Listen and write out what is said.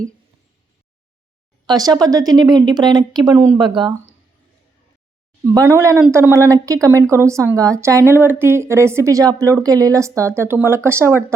अशा पद्धतीने भेंडी फ्राय नक्की बनवून बघा. बनवल्यानंतर मला नक्की कमेंट करून सांगा. चॅनलवरती रेसिपी ज्या अपलोड केलेल्या असतात त्या तुम्हाला कशा वाटतात.